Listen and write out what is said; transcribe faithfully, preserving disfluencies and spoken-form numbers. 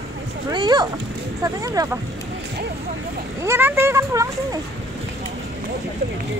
Beli yuk. Satunya berapa? Iya nanti kan pulang sini.